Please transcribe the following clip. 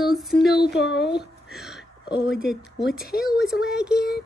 Little snowball. Oh, the tail was wagging.